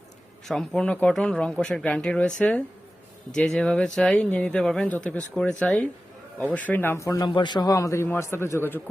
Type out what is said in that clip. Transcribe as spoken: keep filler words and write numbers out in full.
সম্পূর্ণ কটন, রং কষের গ্যারান্টি রয়েছে। যে যেভাবে চাই নিয়ে নিতে পারবেন, যত পিস করে চাই। অবশ্যই নাম, ফোন নাম্বার সহ আমাদের ইমো হোয়াটসঅ্যাপে যোগাযোগ।